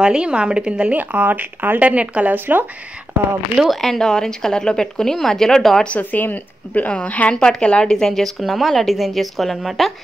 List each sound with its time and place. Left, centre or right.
0.0 s a woman's voice: centre
0.9 s speech: right
1.8 s a woman's voice: right
2.3 s speech: right
3.7 s speech: centre
5.9 s a woman's voice: left; by 8.1 s centre
8.1 s a woman's voice: centre